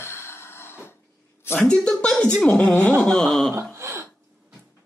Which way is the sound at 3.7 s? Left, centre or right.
Right.